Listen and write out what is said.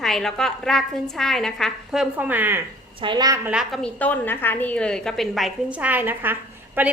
ยแล้วก็รากขึ้นช่ายนะคะ เพิ่มเข้ามาใช้รากมาแล้วก็มีต้นนะคะ นี่เลยก็เป็นใบขึ้นช่ายนะคะปริ